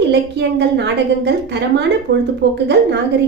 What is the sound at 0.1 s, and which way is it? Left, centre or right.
A woman's voice, right.